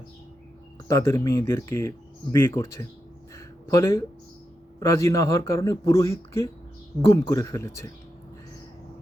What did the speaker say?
তাদের মেয়েদেরকে বিয়ে করছে। ফলে রাজি না হওয়ার কারণে পুরোহিতকে গুম করে ফেলেছে।